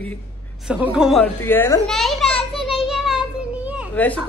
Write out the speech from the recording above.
सबको मारती है ना? नहीं वैसे नहीं है, वैसे नहीं है। वैसे।